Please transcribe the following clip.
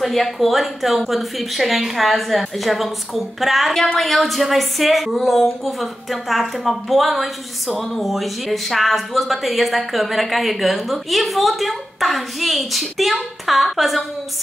Escolhi a cor, então quando o Felipe chegar em casa já vamos comprar. E amanhã o dia vai ser longo, vou tentar ter uma boa noite de sono hoje, deixar as duas baterias da câmera carregando e vou tentar, gente, tentar fazer um